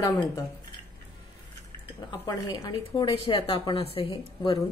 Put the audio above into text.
म्हणतात. आपण हे आणि थोडेसे आता आपण असे हे वरून.